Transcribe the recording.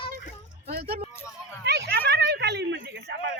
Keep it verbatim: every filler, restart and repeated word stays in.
এই আবার ওই কালির মধ্যে গেছে আবার।